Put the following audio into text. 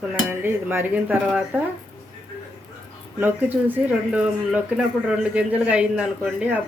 ఇది మరిగిన తర్వాత నొక్కి చూసి నొక్కినప్పుడు 2 గింజలుగా అయిందనుకోండి.